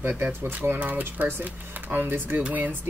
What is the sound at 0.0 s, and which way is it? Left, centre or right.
Speech, right.